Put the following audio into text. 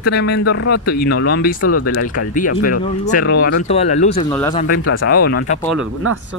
Tremendo roto y no lo han visto los de la alcaldía, pero se robaron todas las luces, no las han reemplazado, no han tapado los... No, eso.